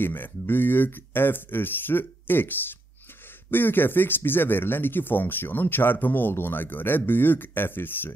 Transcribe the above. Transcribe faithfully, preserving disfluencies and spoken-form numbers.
Mi? Büyük f üssü x. Büyük fx bize verilen iki fonksiyonun çarpımı olduğuna göre büyük f üssü.